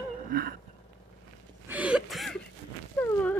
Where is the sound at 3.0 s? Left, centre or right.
Centre.